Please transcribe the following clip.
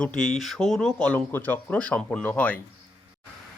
দুটি সৌর কলঙ্ক চক্র সম্পন্ন হয়।